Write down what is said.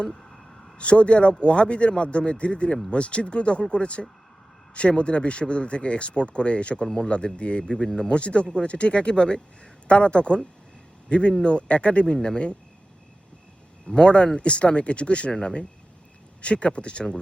Saudi আরব ওয়াহাবিদের মাধ্যমে ধীরে ধীরে মসজিদগুলো দখল করেছে, সে মদিনা বিশ্ববিদ্যালয় থেকে এক্সপোর্ট করে এই সকল মোল্লাদের দিয়ে বিভিন্ন মসজিদ দখল করেছে। ঠিক একইভাবে তারা তখন বিভিন্ন একাডেমির নামে, মডার্ন ইসলামিক এডুকেশনের নামে শিক্ষা প্রতিষ্ঠানগুলো।